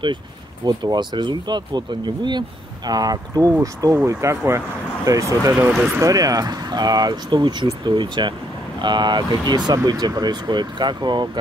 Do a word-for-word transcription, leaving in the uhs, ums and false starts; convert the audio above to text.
То есть вот у вас результат, вот они вы, а кто вы, что вы, как вы. То есть вот эта вот история, а, что вы чувствуете, а, какие события происходят, как вы,